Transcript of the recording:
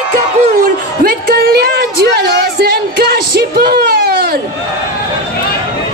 Kapoor with Kalyan Jewellers in Kashipur.